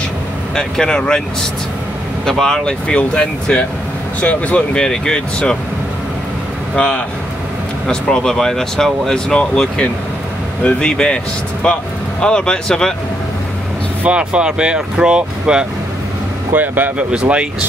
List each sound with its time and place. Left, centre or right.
0.6 s speech: centre
2.2 s speech: centre
6.7 s speech: centre
14.0 s speech: centre
16.5 s speech: right
17.1 s speech: centre